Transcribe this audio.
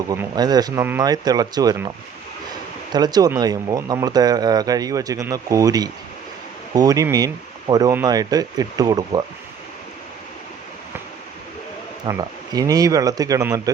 കൊടുക്കുന്നു. അതിനുശേഷം നന്നായി തിളച്ച് വരണം. തിളച്ച് വന്നു കഴിയുമ്പോൾ നമ്മൾ കഴുകി വച്ചിരിക്കുന്ന കൂരി മീൻ ഓരോന്നായിട്ട് ഇട്ട് കൊടുക്കുക. കണ്ടോ, ഇനി ഈ വെള്ളത്തിൽ കിടന്നിട്ട്.